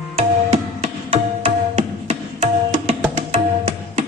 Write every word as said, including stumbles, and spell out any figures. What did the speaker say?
(no speech)